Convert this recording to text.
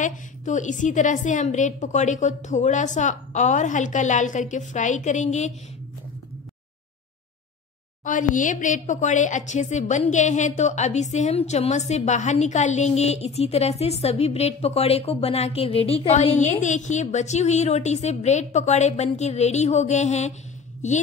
तो इसी तरह से हम ब्रेड पकौड़े को थोड़ा सा और हल्का लाल करके फ्राई करेंगे। और ये ब्रेड पकौड़े अच्छे से बन गए हैं, तो अब इसे हम चम्मच से बाहर निकाल लेंगे। इसी तरह से सभी ब्रेड पकौड़े को बना के रेडी कर लेंगे। ये देखिए बची हुई रोटी से ब्रेड पकौड़े बन के रेडी हो गए हैं। ये।